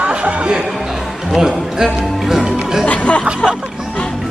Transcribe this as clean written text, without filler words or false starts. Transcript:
예. 에.